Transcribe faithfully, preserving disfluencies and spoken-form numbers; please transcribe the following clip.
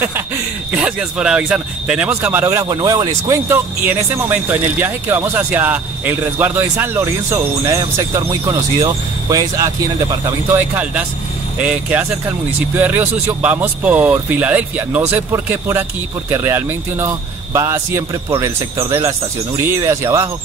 Gracias por avisarnos. Tenemos camarógrafo nuevo, les cuento. Y en este momento, en el viaje que vamos hacia el resguardo de San Lorenzo, un sector muy conocido pues aquí en el departamento de Caldas, eh, queda cerca del municipio de Río Sucio. Vamos por Filadelfia. No sé por qué por aquí, porque realmente uno va siempre por el sector de la estación Uribe hacia abajo.